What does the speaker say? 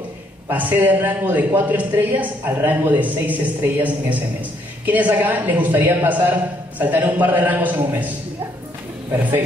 Pasé de rango de 4 estrellas al rango de 6 estrellas en ese mes. ¿Quiénes acá les gustaría saltar un par de rangos en un mes? Perfecto.